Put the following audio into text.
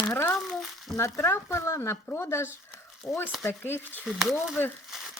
Інстаграму натрапила на продаж ось таких чудових.